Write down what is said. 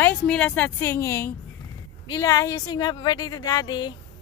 Why is Mila's not singing? Mila, you sing happy birthday to Daddy.